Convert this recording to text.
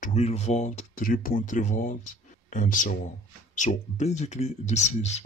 12 volt, 3.3 volts, and so on. So basically this is